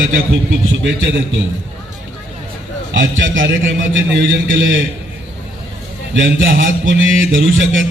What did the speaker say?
खूप खूप शुभेच्छा देतो. आजच्या कार्यक्रमाचे नियोजन केले, ज्यांचा हात कोणी धरू शकत.